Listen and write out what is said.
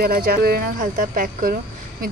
त्याला जास्त वेळ न घालता पॅक करू. मी.